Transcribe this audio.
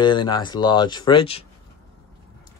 Really nice large fridge.